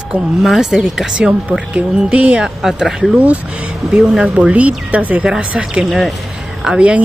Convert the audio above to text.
Con más dedicación, porque un día a trasluz vi unas bolitas de grasa que me habían.